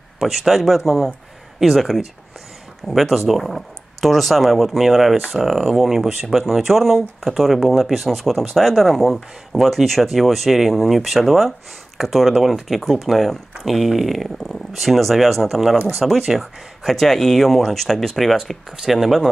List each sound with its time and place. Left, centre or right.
0.2 s speech: centre